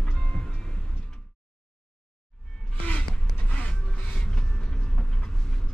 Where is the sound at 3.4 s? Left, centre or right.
Left.